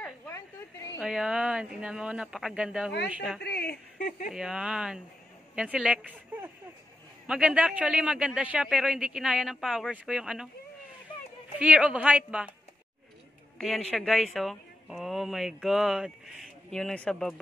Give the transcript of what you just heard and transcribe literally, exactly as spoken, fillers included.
One, two, three. Ayan, tingnan mo, napakaganda ho siya. One, two, three. Ayan. Yan si Lex. Maganda actually, maganda siya pero hindi kinaya ng powers ko yung ano. Fear of height ba? Ayan siya guys, oh. Oh my God. Yun ang sa baba.